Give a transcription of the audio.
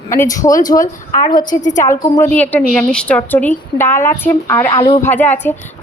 মানে ঝোল ঝোল, আর হচ্ছে যে চাল কুমড়ো দিয়ে একটা নিরামিষ চচ্চড়ি, ডাল আছে আর আলু ভাজা আছে।